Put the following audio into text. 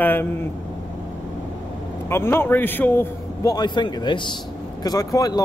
I'm not really sure what I think of this, because I quite